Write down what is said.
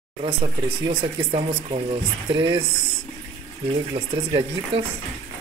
Raza preciosa, aquí estamos con los tres gallitos.